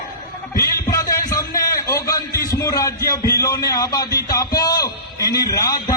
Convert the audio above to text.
ભીલ પ્રદેશ અમને 29મું રાજ્ય ભીલોને આબાદિત આપો, એની રાત.